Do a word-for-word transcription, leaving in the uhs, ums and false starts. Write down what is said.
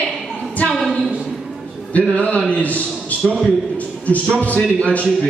Mu tawuni. Then another one is stopping to stop sending our children.